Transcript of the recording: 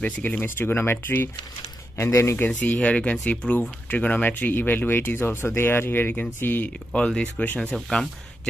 Basically means trigonometry. And then you can see here, you can see prove trigonometry, evaluate is also there. Here you can see all these questions have come.